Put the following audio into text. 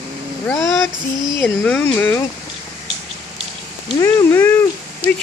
Roxy and Moo Moo. Moo Moo. What